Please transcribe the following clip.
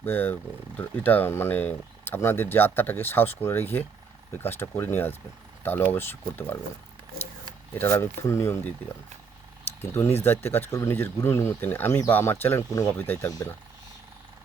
এটা মানে আপনাদের যে আত্মাটাকে সাহস করে রেখে ওই কাজটা করে নিয়ে আসবেন, তাহলে অবশ্যই করতে পারবেন। এটার আমি ফুল নিয়ম দিয়ে দিলাম, কিন্তু নিজ দায়িত্বে কাজ করবে, নিজের গুরু অনুমতি নেই। আমি বা আমার চ্যানেল কোনোভাবেই দায়ী থাকবে না।